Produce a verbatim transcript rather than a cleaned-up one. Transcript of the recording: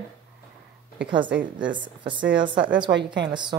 Because they this for sale. So that's why you can't assume.